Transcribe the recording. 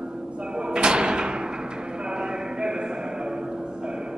Most már azért kedveztem.